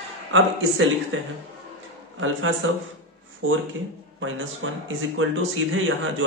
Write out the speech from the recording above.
अब इससे लिखते हैं alpha sub 4k minus 1 is equal to, सीधे यहाँ जो।